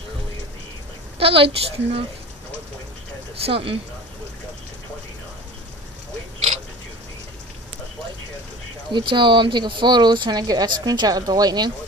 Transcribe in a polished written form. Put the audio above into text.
That light just turned off. Something. You can tell I'm taking photos, trying to get a screenshot of the lightning.